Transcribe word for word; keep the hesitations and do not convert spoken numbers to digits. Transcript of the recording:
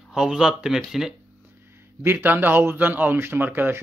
Havuza attım hepsini. Bir tane de havuzdan almıştım arkadaşlar.